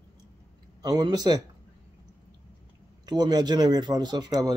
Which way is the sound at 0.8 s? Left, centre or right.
Centre.